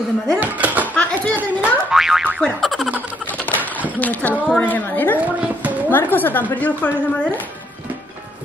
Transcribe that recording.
De madera. Ah, ¿esto ya ha terminado? Fuera. ¿Dónde están los colores de madera? Marcos, ¿se te han perdido los colores de madera?